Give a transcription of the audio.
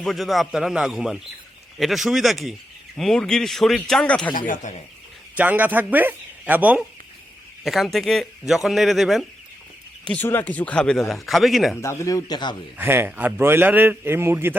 পর্যন্ত আপনারা না ঘুমান। এটা সুবিধা কি, মুরগির শরীর চাঙ্গা থাকবে, চাঙ্গা থাকবে এবং এখান থেকে যখন নেড়ে দেবেন কিছু না কিছু খাবে দাদা, খাবে কি না? দাদুলে উঠতে খাবে। হ্যাঁ, আর ব্রয়লারের এই মুরগিটা।